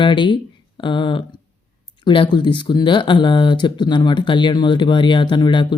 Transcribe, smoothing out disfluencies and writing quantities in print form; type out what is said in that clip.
పోరాడి విడాకులు తీసుకుందో అలా చెప్తుంది అనమాట. కళ్యాణ్ మొదటి భార్య తను విడాకులు.